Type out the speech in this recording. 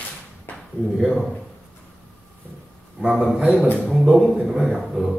Quý vị hiểu không? Mà mình thấy mình không đúng thì nó mới gặp được.